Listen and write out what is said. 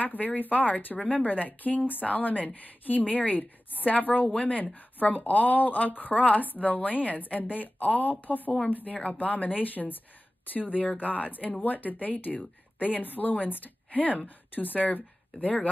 Very far to remember that King Solomon, he married several women from all across the lands, and they all performed their abominations to their gods. And what did they do? They influenced him to serve their